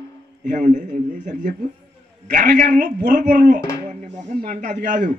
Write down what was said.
ఏమండి ఏంటి సరిగ్గా చెప్పు. గర్రగర్రలు బుర్ర బుర్రలు. మొహం మంట అది కాదు.